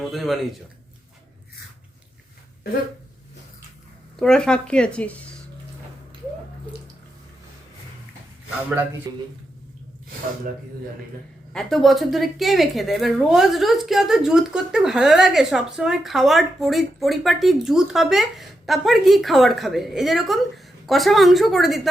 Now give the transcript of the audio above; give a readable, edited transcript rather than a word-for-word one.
মতনই বানিয়েছো। তোরা সাক্ষী আছিস। আমরা কিছু নেই, আমরা কিছু জানি না। এত বছর ধরে কে মেখে দেয়? এবার রোজ রোজ কি অত জুত করতে ভালো লাগে? সবসময় খাওয়ার পরিপাটি জুত হবে, তারপর গিয়ে খাবার খাবে। এই যেরকম কষা মাংস করে দিতাম।